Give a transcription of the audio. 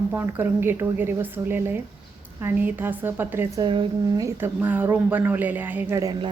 Compound करून gate वगैरे बसवलेलं आहे आणि इथं असं पत्र्याचं इथं रूम बनवलेले आहे गड्यांना.